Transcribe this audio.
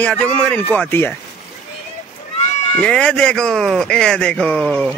आती होगी मगर इनको आती है। ये देखो, ये देखो।